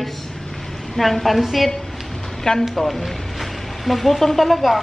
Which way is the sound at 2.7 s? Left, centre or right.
Centre.